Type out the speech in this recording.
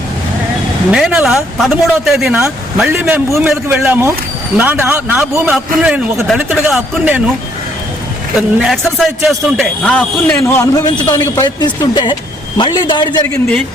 మే నెల 13వ తేదీన మళ్ళీ మేము భూమి మీదకి వెళ్ళాము. నా భూమి హక్కును నేను ఒక దళితుడిగా హక్కును నేను ఎక్సర్సైజ్ చేస్తుంటే, నా హక్కును నేను అనుభవించడానికి ప్రయత్నిస్తుంటే మళ్ళీ దాడి జరిగింది.